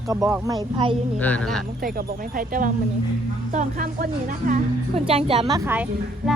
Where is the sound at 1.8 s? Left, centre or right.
Right; by 5.8 s centre.